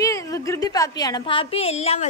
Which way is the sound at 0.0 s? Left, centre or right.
Centre.